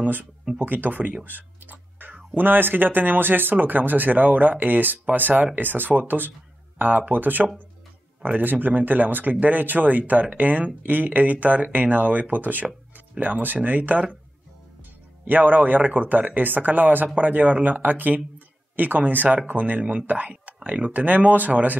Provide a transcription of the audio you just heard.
Tonos un poquito fríos. Una vez que ya tenemos esto, lo que vamos a hacer ahora es pasar estas fotos a Photoshop. Para ello simplemente le damos clic derecho, editar en y editar en Adobe Photoshop. Le damos en editar y ahora voy a recortar esta calabaza para llevarla aquí y comenzar con el montaje. Ahí lo tenemos. Ahora.